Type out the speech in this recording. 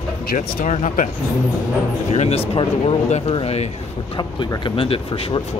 Jetstar, not bad. If you're in this part of the world ever, I would probably recommend it for short flights.